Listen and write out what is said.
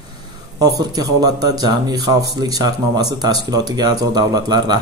Oxirgi holatda Jami xavfsizlik shartnomasi tashkilotiga a'zo davlatlar.